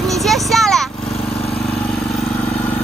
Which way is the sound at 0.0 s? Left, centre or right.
Centre.